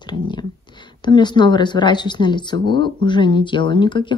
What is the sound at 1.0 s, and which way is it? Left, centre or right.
Speech, centre.